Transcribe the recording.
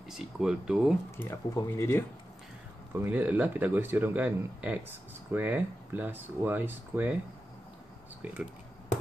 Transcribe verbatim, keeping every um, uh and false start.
Is equal to, okay, apa formula dia? Formula adalah Pythagoras theorem kan, x square plus y square square root.